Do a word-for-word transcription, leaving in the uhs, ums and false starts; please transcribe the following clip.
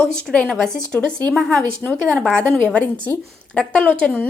కోపిష్ఠుడైన వశిష్ఠుడు శ్రీ మహావిష్ణువుకి తన బాధను వివరించి రక్తలోచనుని.